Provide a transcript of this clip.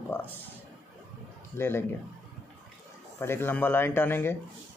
पास ले लेंगे। पहले एक लंबा लाइन टानेंगे।